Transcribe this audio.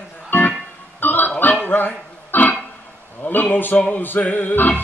All right. A little old song says.